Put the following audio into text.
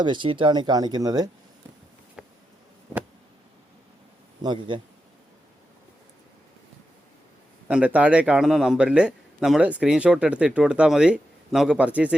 ബെഡ്ഷീറ്റാണ് ഈ കാണിക്കുന്നത്. നോക്കിക്കേ, കണ്ടേ, താഴെ കാണുന്ന നമ്പറിൽ നമ്മൾ സ്ക്രീൻഷോട്ട് എടുത്ത് ഇട്ട് കൊടുത്താൽ മതി. നമുക്ക് പർച്ചേസ്.